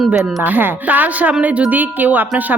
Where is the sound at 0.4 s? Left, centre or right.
Right.